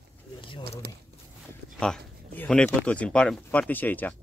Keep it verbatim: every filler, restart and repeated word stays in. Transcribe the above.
Hai, pune-i pe toți, în par parte și aici.